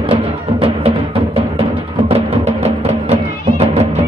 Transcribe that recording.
(no speech)